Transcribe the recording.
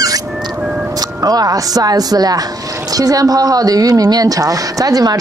哇，酸死了！提前泡好的玉米面条，咱今嘛。